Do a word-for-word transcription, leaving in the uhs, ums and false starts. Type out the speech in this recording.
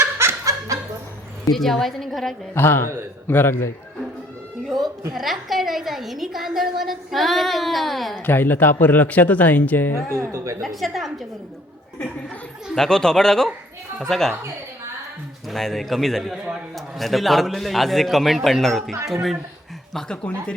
म्हणजे जेवायचं आणि घरात जायचं. हा, घरात जायचं. ह्यो घरात काय जायचा? ह्यानी कांदळवनात फिरवलं ते चांगलं. आईला तापर लक्षातच आहे यांचे. लक्षात आहे आमच्या बरोबर. दाखव थोबाड दाखव. असा का नाही नाही कमी झाली, नाही तर परत आज एक कमेंट पडणार होती. कमेंट माका कोणीतरी.